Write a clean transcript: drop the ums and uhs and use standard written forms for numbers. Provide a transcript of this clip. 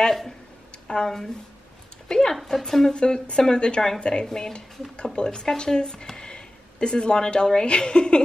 But yeah, that's some of the drawings that I've made. A couple of sketches. This is Lana Del Rey.